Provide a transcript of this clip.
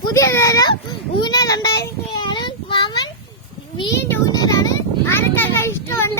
പുതിയ തരം ഊഞ്ഞാലുണ്ടായിരിക്കുകയാണ് മാമൻ. മീനിന്റെ ഊഞ്ഞാലാണ്. ആർക്കൊക്കെ ഇഷ്ടമുണ്ട്?